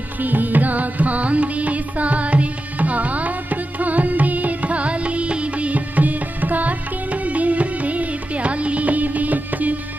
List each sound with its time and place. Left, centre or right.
0.2 s music: right